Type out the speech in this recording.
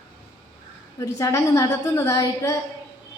ഒരു ചടങ്ങ് നടത്തുന്നതായിട്ട്.